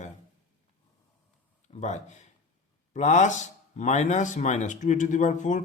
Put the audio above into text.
By plus minus minus two a to the power four.